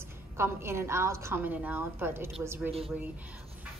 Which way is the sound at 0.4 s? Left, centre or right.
Centre.